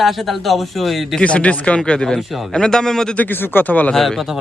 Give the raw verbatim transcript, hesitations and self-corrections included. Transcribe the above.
আসে তাহলে তো অবশ্যই কিছু ডিসকাউন্ট করে দিবেন। অবশ্যই হবে। এমনি দামের মধ্যে তো কিছু কথা বলা যাবে। হ্যাঁ, কথা।